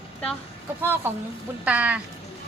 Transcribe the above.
เจ้า ก็พ่อของบุญตา